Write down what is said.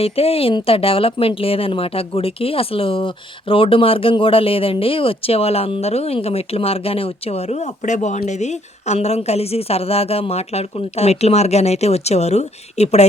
అయితే ఇంత డెవలప్మెంట్ లేదనమాట గుడికి. అసలు రోడ్డు మార్గం కూడా లేదండి. వచ్చే వాళ్ళందరూ ఇంకా మెట్ల మార్గానే వచ్చేవారు. అప్పుడే బాగుండేది. అందరం కలిసి సరదాగా మాట్లాడుకుంటా మెట్ల మార్గాన్ని అయితే వచ్చేవారు. ఇప్పుడైతే.